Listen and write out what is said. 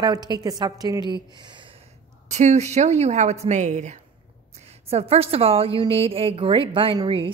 I would take this opportunity to show you how it's made. So first of all, you need a grapevine wreath.